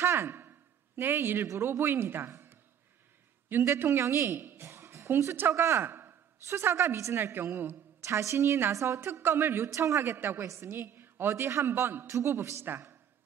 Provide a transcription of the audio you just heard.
사안의 일부로 보입니다. 윤 대통령이 공수처가 수사가 미진할 경우 자신이 나서 특검을 요청하겠다고 했으니 어디 한번 두고 봅시다.